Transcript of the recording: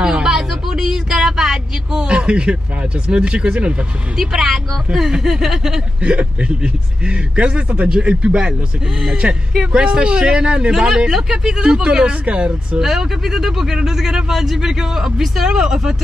Più basso pure gli scarafaggi. Che faccio? Se me lo dici così non li faccio più. Ti prego. Bellissimo. Questo è stato il più bello secondo me. Cioè, Che questa paura. Scena ne vale L'ho capito dopo che tutto lo scherzo. L'avevo capito dopo che erano scarafaggi, perché ho visto la roba, ho fatto.